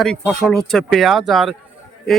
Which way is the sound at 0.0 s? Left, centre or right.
Centre.